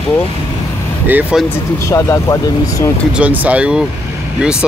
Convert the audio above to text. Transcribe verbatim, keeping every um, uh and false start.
Bon, et faut dire tout Chada quoi d'émission, toute zone ça yo, yo.